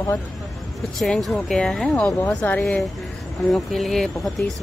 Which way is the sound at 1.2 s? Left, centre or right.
Centre.